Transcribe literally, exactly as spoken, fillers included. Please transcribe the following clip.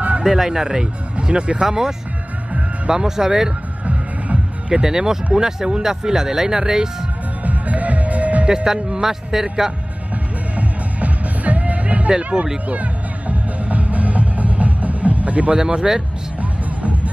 De line array. Si nos fijamos, vamos a ver que tenemos una segunda fila de line arrays que están más cerca del público. Aquí podemos ver.